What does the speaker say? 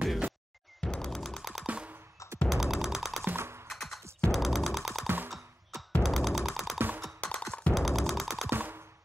(no speech)